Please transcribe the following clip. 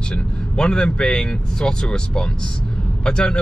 One of them being throttle response. I don't know